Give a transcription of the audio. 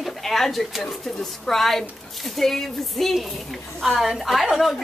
Of adjectives to describe Dave Z, and I don't know.